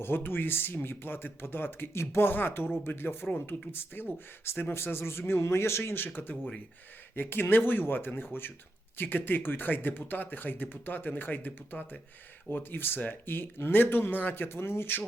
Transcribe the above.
Годує сім'ї, платить податки і багато робить для фронту тут з тилу, з тими все зрозуміло. Але є ще інші категорії, які не воювати не хочуть. Тільки тикають, хай депутати, хай депутати, нехай депутати. От і все. І не донатять, вони нічого.